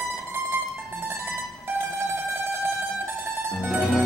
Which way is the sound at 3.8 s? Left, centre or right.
Centre.